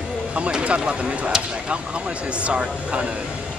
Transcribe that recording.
How much you talked about the mental aspect? How much has Sark kind of